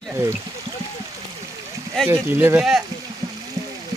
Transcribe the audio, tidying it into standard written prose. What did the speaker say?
Ke tile ve.